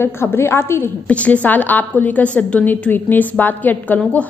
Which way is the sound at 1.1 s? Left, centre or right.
Left.